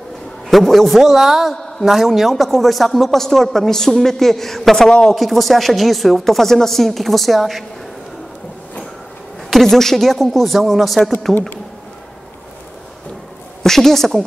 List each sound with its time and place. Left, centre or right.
0.5 s a man's voice: centre
9.5 s a man's voice: centre
13.6 s a woman's voice: centre